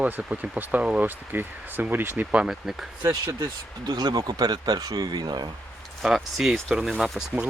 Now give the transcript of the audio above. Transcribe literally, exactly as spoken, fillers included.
Потім поставила ось такий символічний пам'ятник. Це ще десь глибоко перед першою війною. А з цієї сторони напис можливо.